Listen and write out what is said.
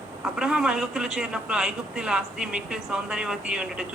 అబ్రహాము ఐగుప్తులో చేరినప్పుడు ఐగుప్తీయుల ఆ స్త్రీ మిక్కిలి సౌందర్యవతి ఉండుట.